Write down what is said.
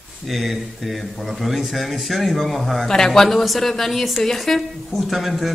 Por la provincia de Misiones y vamos a... ¿Para cuándo va a ser, Dani, ese viaje? Justamente.